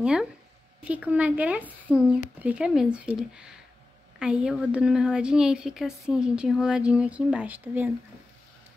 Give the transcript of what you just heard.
Fica uma gracinha. Fica mesmo, filha. Aí eu vou dando uma enroladinha e fica assim, gente, enroladinho aqui embaixo, tá vendo?